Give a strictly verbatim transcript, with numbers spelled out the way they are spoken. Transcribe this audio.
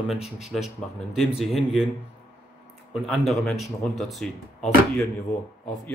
Menschen schlecht machen, indem sie hingehen und andere Menschen runterziehen, auf ihr Niveau, auf ihr.